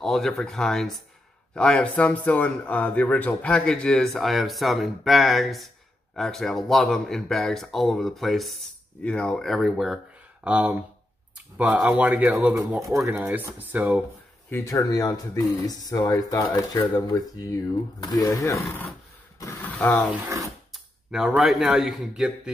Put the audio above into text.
All different kinds. I have some still in the original packages. I have some in bags. I actually have a lot of them in bags all over the place, you know, everywhere. But I want to get a little bit more organized, so he turned me on to these, so I thought I'd share them with you via him. Now, right now you can get